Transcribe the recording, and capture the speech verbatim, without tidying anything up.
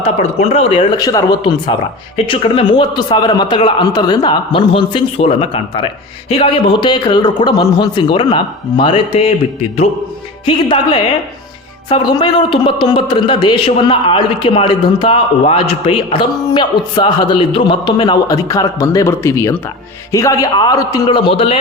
ಪಡೆದುಕೊಂಡ್ರೆ ಅವರು ಎರಡು ಲಕ್ಷದ ಅರವತ್ತೊಂದು ಸಾವಿರ, ಹೆಚ್ಚು ಕಡಿಮೆ ಮೂವತ್ತು ಸಾವಿರ ಮತಗಳ ಅಂತರದಿಂದ ಮನಮೋಹನ್ ಸಿಂಗ್ ಸೋಲನ್ನು ಕಾಣ್ತಾರೆ. ಹೀಗಾಗಿ ಬಹುತೇಕರೆಲ್ಲರೂ ಕೂಡ ಮನಮೋಹನ್ ಸಿಂಗ್ ಅವರನ್ನ ಮರೆತೇ ಬಿಟ್ಟಿದ್ರು. ಹೀಗಿದ್ದಾಗಲೇ ಸಾವಿರದ ಒಂಬೈನೂರ ತೊಂಬತ್ತೊಂಬತ್ತರಿಂದ ದೇಶವನ್ನ ಆಳ್ವಿಕೆ ಮಾಡಿದಂಥ ವಾಜಪೇಯಿ ಅದಮ್ಯ ಉತ್ಸಾಹದಲ್ಲಿದ್ದರು, ಮತ್ತೊಮ್ಮೆ ನಾವು ಅಧಿಕಾರಕ್ಕೆ ಬಂದೇ ಬರ್ತೀವಿ ಅಂತ. ಹೀಗಾಗಿ ಆರು ತಿಂಗಳ ಮೊದಲೇ.